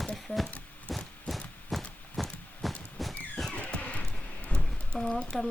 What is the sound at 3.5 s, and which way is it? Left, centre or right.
Music, left.